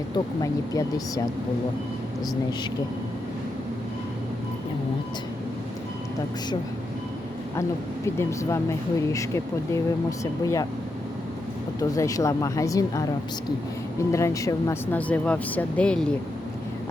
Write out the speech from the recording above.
Токмані 50 було знижки. От. Так що, а ну підемо з вами горішки подивимося, бо я ото зайшла в магазин арабський. Він раніше в нас називався Делі.